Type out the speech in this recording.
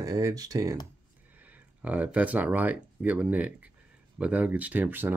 Edge 10. If that's not right, get with Nick. But that'll get you 10%